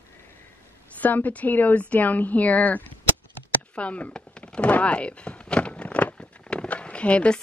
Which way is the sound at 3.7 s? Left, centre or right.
Left.